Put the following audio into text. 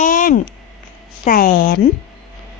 ง แสน